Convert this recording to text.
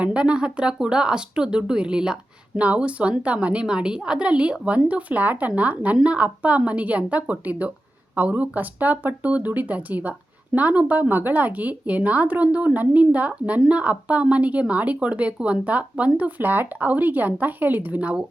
ಗಂಡನ ಹತ್ರ ಕೂಡ ಅಷ್ಟು ದುಡ್ಡು ಇರಲಿಲ್ಲ. ನಾವು ಸ್ವಂತ ಮನೆ ಮಾಡಿ ಅದರಲ್ಲಿ ಒಂದು ಫ್ಲ್ಯಾಟನ್ನು ನನ್ನ ಅಪ್ಪ ಅಮ್ಮನಿಗೆ ಅಂತ ಕೊಟ್ಟಿದ್ದು. ಅವರು ಕಷ್ಟಪಟ್ಟು ದುಡಿದ ಜೀವ. ನಾನೊಬ್ಬ ಮಗಳಾಗಿ ಏನಾದ್ರೊಂದು ನನ್ನಿಂದ ನನ್ನ ಅಪ್ಪ ಅಮ್ಮನಿಗೆ ಮಾಡಿಕೊಡಬೇಕು ಅಂತ ಒಂದು ಫ್ಲ್ಯಾಟ್ ಅವರಿಗೆ ಅಂತ ಹೇಳಿದ್ವಿ ನಾವು.